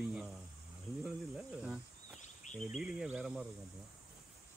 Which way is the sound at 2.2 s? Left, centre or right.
Left.